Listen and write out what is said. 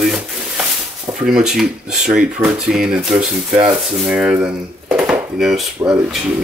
I pretty much eat straight protein and throw some fats in there, then, you know, sporadic cheat.